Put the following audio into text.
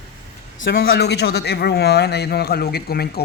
So mga kalugit, shout out everyone. Ayun mga kalugit, comment.